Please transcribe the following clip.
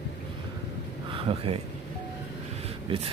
Okay, it's